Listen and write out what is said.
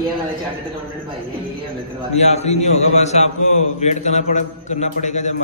ये हमारे chartered accountant भाई हैं, ये हमें करवाते। ये आखिरी नहीं होगा, बस आपको वेट करना पड़ेगा जब।